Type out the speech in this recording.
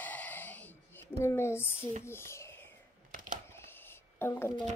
Let me see. I'm gonna.